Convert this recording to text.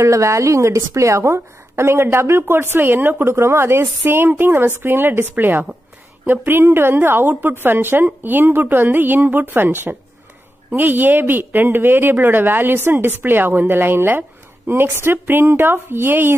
உள்ள வேல்யூ இங்க டிஸ்பிளே ஆகும். நம்ம இங்க டபுள் கோட்ஸ்ல என்ன கொடுக்குறோமோ அதே சேம் திங் நம்ம ஸ்கிரீன்ல டிஸ்பிளே ஆகும். இங்க பிரிண்ட் வந்து output function, input வந்து இன்புட் ஃபங்க்ஷன். இங்க ஏபி ரெண்டு வேரியபிளோட வேல்யூஸும் டிஸ்பிளே ஆகும் இந்த லைன்ல. Next print of A.